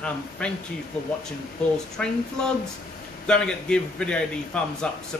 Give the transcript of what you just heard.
Thank you for watching Paul's Train Vlogs. Don't forget to give the video the thumbs up,